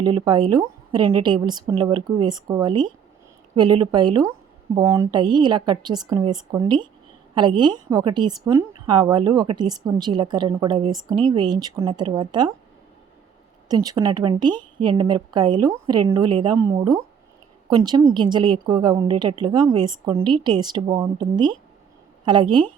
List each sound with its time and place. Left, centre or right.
0.0 s a woman's voice: centre
13.7 s a woman's voice: centre